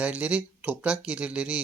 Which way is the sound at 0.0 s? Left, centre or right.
Centre.